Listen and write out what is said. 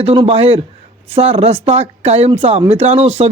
बाहेरचा रस्ता कायमचा. मित्रांनो.